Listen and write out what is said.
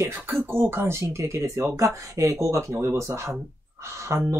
副交感神経系ですよ。が、効果器に及ぼす反応。